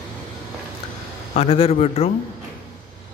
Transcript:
Another bedroom.